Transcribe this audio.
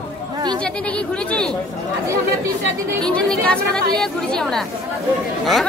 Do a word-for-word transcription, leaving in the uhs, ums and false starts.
তিন চার দিন থেকে ঘুরেছি, তিন চার দিন কাজ ফেলা দিয়ে ঘুরেছি আমরা। হ্যাঁ।